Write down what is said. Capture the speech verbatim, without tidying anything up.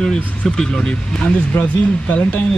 Is fifty zloty. And this Brazil Valentine.